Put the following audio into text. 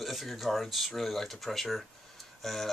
The Ithaca guards really like the pressure, and